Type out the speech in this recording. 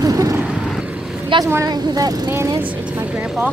You guys are wondering who that man is? It's my grandpa.